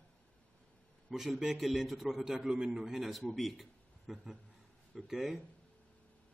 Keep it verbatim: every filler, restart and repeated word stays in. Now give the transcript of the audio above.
مش البيك اللي انتوا تروحوا تاكلوا منه هنا، اسمه بيك. Okay.